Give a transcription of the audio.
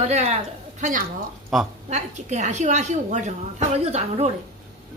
这传家宝啊，俺给俺媳妇，俺媳妇我蒸，他说有酱油肉的。